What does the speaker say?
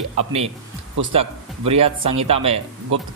अपनी पुस्तक बृहद संहिता में गुप्त।